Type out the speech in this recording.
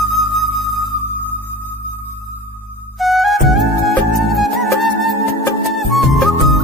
(no speech)